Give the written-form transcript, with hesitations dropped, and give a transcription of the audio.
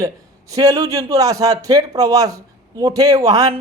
सेलू जिंतूर असा थेट प्रवास मोठे वाहन.